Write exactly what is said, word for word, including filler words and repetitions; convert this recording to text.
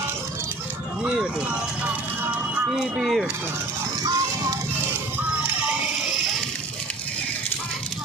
ये बेटे ये भी।